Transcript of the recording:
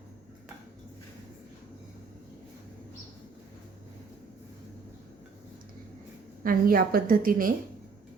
आणि या पद्धतीने.